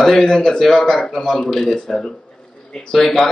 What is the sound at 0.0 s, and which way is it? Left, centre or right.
Speech, centre.